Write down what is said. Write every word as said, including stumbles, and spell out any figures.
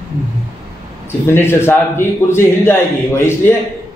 Chief minister साहब की कुर्सी हिल जाएगी। वो इसलिए।